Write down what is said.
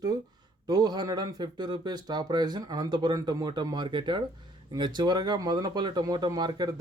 ₹250 top price in Anantapuram tomato market yard. ఇంకా చివరగా Madanapalle tomato market.